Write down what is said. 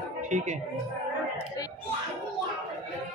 ठीक है।